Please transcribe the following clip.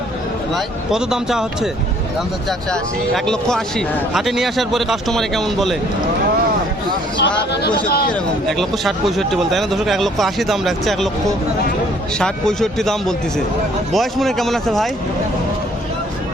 ভাই। কত দাম চাওয়া হচ্ছে? দাম হচ্ছে 180। 1,80,000। হাটে নিয়ে আসার পরে কাস্টমারে কেমন বলে? 60-65 এরকম। 1,60,000-65 বলতে, তাই না দর্শক? 1,80,000 দাম রাখছে, 1,60,000-65 দাম বলতেছে। বয়স মনে হয় কেমন আছে ভাই?